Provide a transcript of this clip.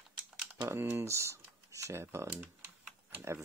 Buttons, share button, and everything.